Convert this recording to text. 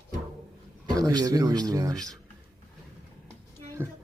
Birebir uyumlu Yanaştır, yanaştır, yani. yanaştır.